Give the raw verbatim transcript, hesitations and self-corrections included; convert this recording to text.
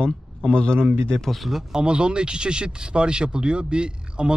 Amazon'un bir deposu. Amazon'da iki çeşit sipariş yapılıyor. Bir Amazon